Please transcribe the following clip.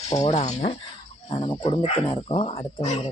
போடாமல் நம்ம குடும்பத்தினருக்கும் அடுத்தவங்களுக்கும்.